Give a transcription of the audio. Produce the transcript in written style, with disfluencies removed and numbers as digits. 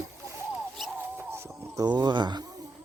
สองตัว